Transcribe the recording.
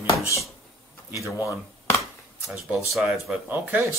Use either one as both sides. But okay,